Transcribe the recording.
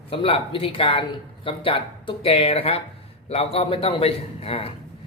สำหรับวิธีการกำจัดตุ๊กแกนะครับ เราก็ไม่ต้องไป